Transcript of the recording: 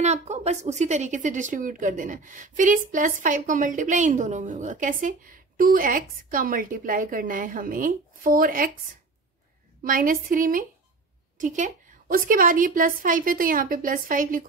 आपको बस उसी तरीके से डिस्ट्रीब्यूट कर देना है। फिर इस +5 का मल्टीप्लाई इन दोनों में होगा। कैसे? 2x का मल्टीप्लाई करना है हमें 4x - 3 में, ठीक है। उसके बाद ये +5 है तो यहाँ पे +5 लिखो।